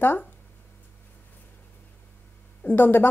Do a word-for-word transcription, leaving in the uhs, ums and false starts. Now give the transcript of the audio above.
Donde vamos.